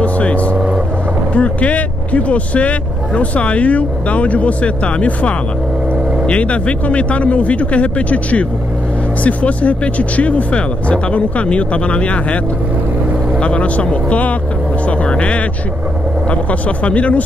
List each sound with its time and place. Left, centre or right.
0.0 s vehicle: left
1.3 s speech: left
13.4 s speech: left